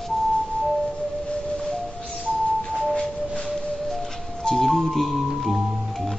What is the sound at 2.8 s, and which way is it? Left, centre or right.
Music, centre.